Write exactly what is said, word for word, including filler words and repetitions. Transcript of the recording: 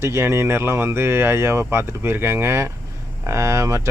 அணியினர்லாம் வந்து ஐயாவை பார்த்துட்டு போயிருக்காங்க. மற்ற.